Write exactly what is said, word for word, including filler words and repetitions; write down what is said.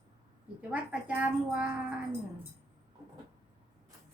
กิจวัตรประจำวัน